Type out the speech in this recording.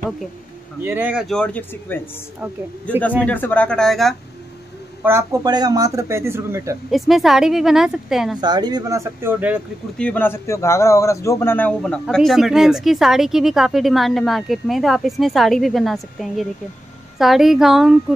Okay. ये रहेगा georgette sequence. Okay. जो 10 मीटर से बड़ा कट आएगा और आपको पड़ेगा मात्र 35 रुपए मीटर। इसमें साड़ी भी बना सकते हैं ना? साड़ी भी बना सकते हो, कुर्ती भी बना सकते हो, घाघरा वगैरह जो बनाना है वो बनाओ। अभी सीक्वेंस की साड़ी की भी काफी डिमांड है मार्केट में, तो आप इसमें साड़ी भी बना सकते हैं। ये देखिए साड़ी, गाउन,